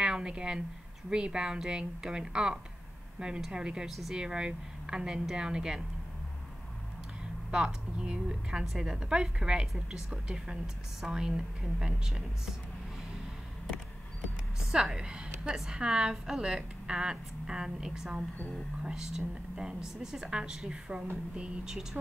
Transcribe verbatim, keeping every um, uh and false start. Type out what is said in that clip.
Down again, it's rebounding, going up, momentarily goes to zero, and then down again. But you can say that they're both correct, they've just got different sign conventions. So let's have a look at an example question then. So this is actually from the tutorial.